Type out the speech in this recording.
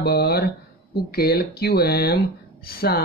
બરાબર ઉકેલ QM.